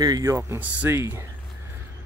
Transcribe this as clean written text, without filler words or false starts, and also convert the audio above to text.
Here y'all can see.